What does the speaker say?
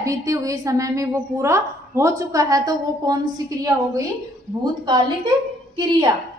बीते हुए समय में वो पूरा हो चुका है, तो वो कौन सी क्रिया हो गई? भूतकालिक क्रिया।